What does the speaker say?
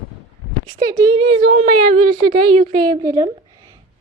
İstediğiniz olmayan virüsü de yükleyebilirim.